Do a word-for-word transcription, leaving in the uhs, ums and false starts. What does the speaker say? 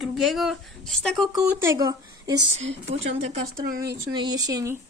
Drugiego, coś tak około tego jest początek astronomicznej jesieni.